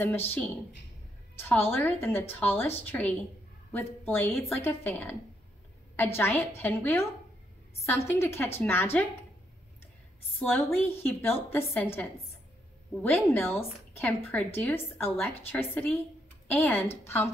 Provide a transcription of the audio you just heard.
A machine, taller than the tallest tree, with blades like a fan. A giant pinwheel? Something to catch magic? Slowly he built the sentence. Windmills can produce electricity and pump.